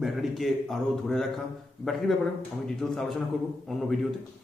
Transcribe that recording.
ব্যাটারিকে আরও ধরে রাখা। ব্যাটারির ব্যাপারে আমি ডিটেলস আলোচনা করবো অন্য ভিডিওতে।